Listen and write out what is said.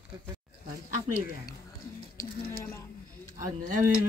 आफ्नै।